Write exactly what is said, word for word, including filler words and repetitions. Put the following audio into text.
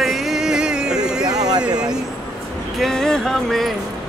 के हमें।